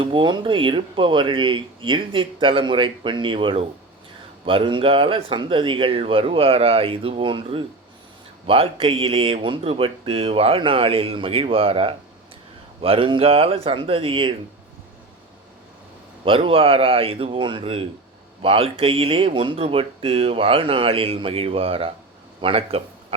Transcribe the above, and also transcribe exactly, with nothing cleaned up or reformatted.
இதுபோன்று இருப்பவரில் இறுதித் தலைமுறை பெண்ணிவளோ? வருங்கால சந்ததிகள் வருவாரா இதுபோன்று? வாழ்க்கையிலே ஒன்றுபட்டு வாழ்நாளில் மகிழ்வாரா? வருங்கால சந்ததியில் வருவாரா இதுபோன்று? வாழ்க்கையிலே ஒன்றுபட்டு வாழ்நாளில் மகிழ்வாரா? வணக்கம்.